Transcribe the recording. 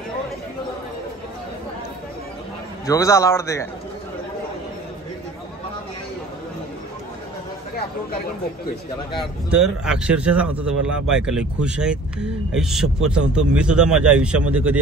Joke झाला आवडते काय? तर अक्षरशः सांगतो तुम्हाला, बायका लय खुश आहेत. आई शपथ सांगतो, मी सुद्धा माझ्या आयुष्यामध्ये कधी.